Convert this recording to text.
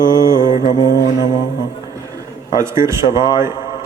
নমো নমঃ। আজকের সভায়।